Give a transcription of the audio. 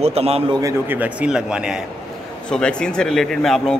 वो तमाम लोग हैं जो कि वैक्सीन लगवाने आए हैं। सो वैक्सीन से रिलेटेड मैं आप लोगों